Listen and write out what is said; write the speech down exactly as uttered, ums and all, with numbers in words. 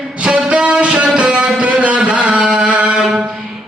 শত শত তোলাবা।